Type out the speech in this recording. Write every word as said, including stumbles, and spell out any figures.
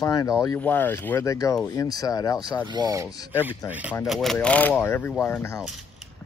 Find all your wires, where they go, inside, outside walls, everything. Find out where they all are, every wire in the house.